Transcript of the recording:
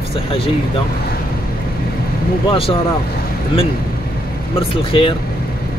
في صحة جيدة. مباشرة من مرس الخير.